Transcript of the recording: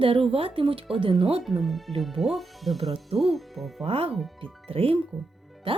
Даруватимуть один одному любов, доброту, повагу, підтримку та